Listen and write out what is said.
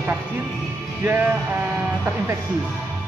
Vaksin dia terinfeksi.